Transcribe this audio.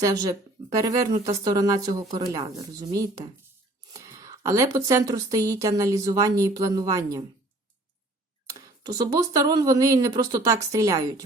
Це вже перевернута сторона цього короля, розумієте? Але по центру стоїть аналізування і планування. То з обох сторон вони не просто так стріляють.